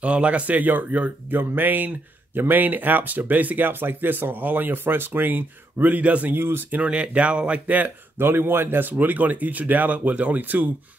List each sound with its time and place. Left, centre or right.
0.0 s speech: right
6.3 s speech: right
6.8 s speech: right
8.3 s speech: right